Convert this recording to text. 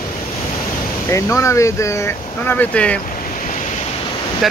E non avete.